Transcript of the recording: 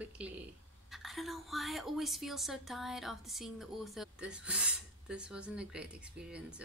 Quickly. I don't know why I always feel so tired after seeing the author. This wasn't a great experience.